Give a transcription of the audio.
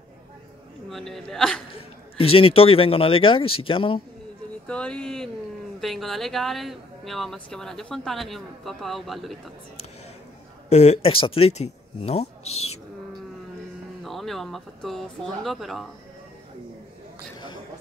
Non ne ho idea. I genitori vengono alle gare, si chiamano? I genitori vengono alle gare, mia mamma si chiama Nadia Fontana, mio papà Ubaldo Vittozzi. Ex atleti? No? No, mia mamma ha fatto fondo, però.